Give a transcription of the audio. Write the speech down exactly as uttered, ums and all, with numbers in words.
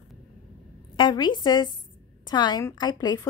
At recess time, I play football.